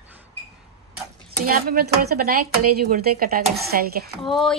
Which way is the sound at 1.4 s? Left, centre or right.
Right.